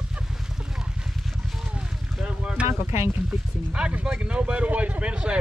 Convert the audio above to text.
Michael Caine can fix anything. I can think of no better way to spend a Saturday.